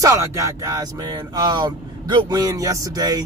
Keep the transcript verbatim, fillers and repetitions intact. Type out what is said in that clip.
That's all I got, guys, man. Um, good win yesterday.